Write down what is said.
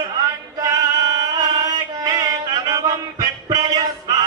తనవం.